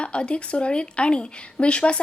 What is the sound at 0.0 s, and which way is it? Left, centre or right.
Speech, left.